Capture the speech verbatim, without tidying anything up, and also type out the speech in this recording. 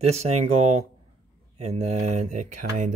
this angle, and then it kind